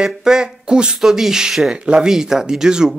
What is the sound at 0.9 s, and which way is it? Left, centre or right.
Speech, centre.